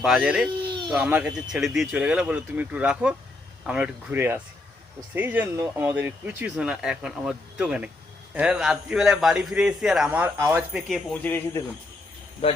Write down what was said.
বাজারে। তো আমার কাছে ছেড়ে দিয়ে চলে গেল, বলে তুমি একটু রাখো, আমরা একটু ঘুরে আসি। তো সেই জন্য আমাদের কুচি সোনা এখন আমার দোকানে। হ্যাঁ, রাত্রিবেলায় বাড়ি ফিরে এসেছি আর আমার আওয়াজ পেয়ে কে পৌঁছে গেছি দেখুন।